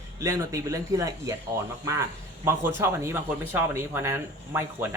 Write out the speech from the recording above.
เรื่องดนตรีเป็นเรื่องที่ละเอียดอ่อนมากๆ บางคนชอบอันนี้บางคนไม่ชอบอันนี้เพราะนั้นไม่ควร